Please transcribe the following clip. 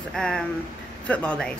football day.